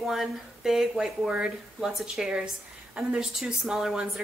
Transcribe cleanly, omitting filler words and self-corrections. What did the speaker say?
One big whiteboard, lots of chairs, and then there's two smaller ones that are